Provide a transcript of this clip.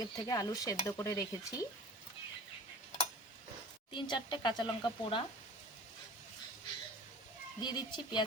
এর থেকে আলু সেদ্ধ করে রেখেছি। 3-4টে কাঁচা লঙ্কা পোড়া দিয়ে দিচ্ছি, পেঁয়াজ।